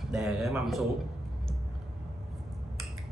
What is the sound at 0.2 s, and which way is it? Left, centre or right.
Speech, centre.